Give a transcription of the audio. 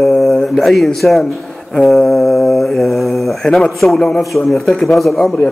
لأي إنسان حينما تسول له نفسه أن يرتكب هذا الأمر.